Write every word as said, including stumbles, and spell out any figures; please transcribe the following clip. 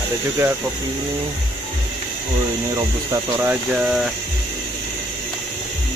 Ada juga kopi ini. Oh, ini Robusta Toraja.